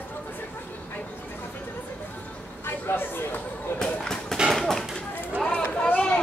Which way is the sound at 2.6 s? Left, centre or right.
Left.